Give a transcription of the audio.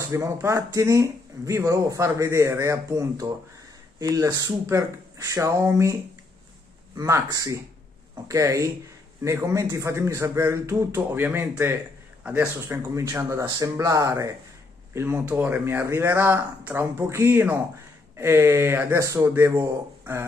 Dei monopattini, vi volevo far vedere appunto il Super Xiaomi Maxi, ok? Nei commenti fatemi sapere il tutto, ovviamente adesso sto incominciando ad assemblare, il motore mi arriverà tra un pochino e adesso devo